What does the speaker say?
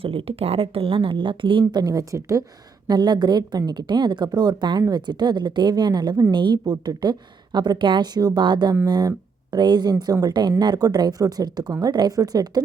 சொல்லிட்டு கேரட்டெல்லாம் நல்லா க்ளீன் பண்ணி வச்சுட்டு நல்லா கிரேட் பண்ணிக்கிட்டேன். அதுக்கப்புறம் ஒரு பேன் வச்சுட்டு அதில் தேவையான அளவு நெய் போட்டுட்டு அப்புறம் கேஷ்யூ, பாதாம், ரேசின்ஸ் உங்கள்கிட்ட என்ன இருக்கோ ட்ரை ஃப்ரூட்ஸ் எடுத்துக்கோங்க. ட்ரை ஃப்ரூட்ஸ் எடுத்து.